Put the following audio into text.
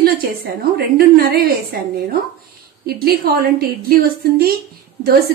చేశాను, 2.5 వేసాను నేను. ఇడ్లీ కావాలంటే ఇడ్లీ వస్తుంది, దోశ.